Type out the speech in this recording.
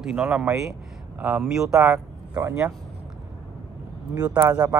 Thì nó là máy Miyota các bạn nhé, Miyota Japan.